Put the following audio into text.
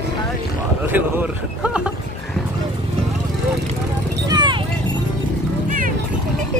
Waduh, di luhur.